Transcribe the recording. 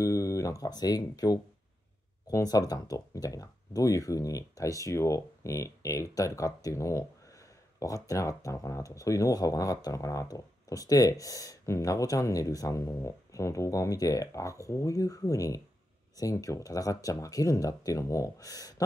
なんか選挙コンサルタントみたいな、どういうふうに大衆に訴えるかっていうのを分かってなかったのかなと、そういうノウハウがなかったのかなと。そして、なごチャンネルさんのその動画を見て、あ、こういうふうに選挙を戦っちゃ負けるんだっていうのも、